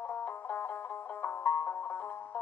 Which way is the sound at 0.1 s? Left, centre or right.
Left.